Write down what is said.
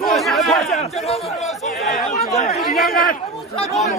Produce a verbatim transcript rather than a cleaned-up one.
让开！